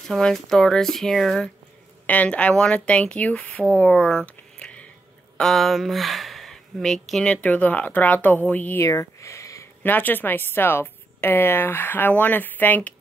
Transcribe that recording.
Samuel Torres here, and I want to thank you for making it throughout the whole year. Not just myself. I want to thank